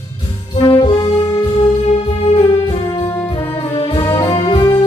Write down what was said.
(no speech)